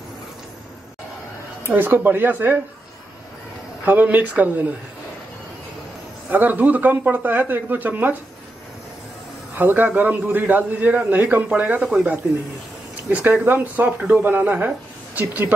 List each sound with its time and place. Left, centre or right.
1.6 s speech: right
3.8 s speech: right
6.2 s speech: right
9.6 s speech: right
13.4 s speech: right